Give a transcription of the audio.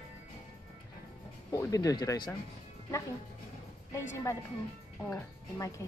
What have we been doing today, Sam? Nothing. Lazing by the pool, or in my case,